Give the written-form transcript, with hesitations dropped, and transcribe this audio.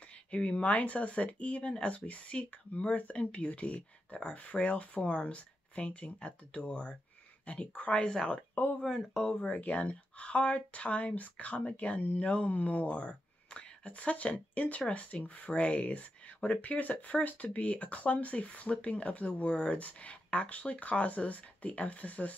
He reminds us that even as we seek mirth and beauty, there are frail forms fainting at the door. And he cries out over and over again, "Hard times come again no more." That's such an interesting phrase. What appears at first to be a clumsy flipping of the words actually causes the emphasis